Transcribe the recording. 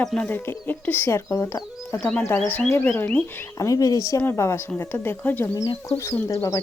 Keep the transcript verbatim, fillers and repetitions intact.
আপনাদেরকে একটু শেয়ার করবো। তো তো আমার দাদার সঙ্গে বেরোয়নি, আমি বেরিয়েছি আমার বাবার সঙ্গে। তো দেখো জমিনে খুব সুন্দর বাবা।